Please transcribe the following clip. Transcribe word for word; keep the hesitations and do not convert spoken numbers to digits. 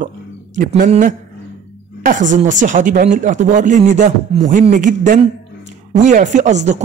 نتمنى أخذ النصيحة دي بعين الاعتبار لأن ده مهم جدا. وقع في أصدقاء.